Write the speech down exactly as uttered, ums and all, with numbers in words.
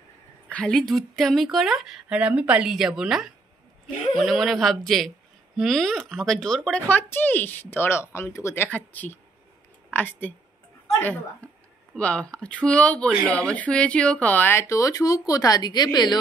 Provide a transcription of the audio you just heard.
খালি দুধটামি করা আর আমি পালিয়ে যাব না, মনে মনে ভাবছে। হুম, আমাকে জোর করে খাওয়াচ্ছিস, ধরো আমি তোকে দেখাচ্ছি। আসতে বাবা ছুঁয়েও বললো, আবার ছুঁয়ে ছুঁয়েও খাওয়া, এত ছুঁক কোথা দিকে পেলো।